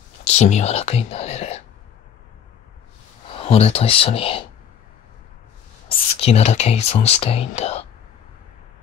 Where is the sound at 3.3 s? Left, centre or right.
Centre.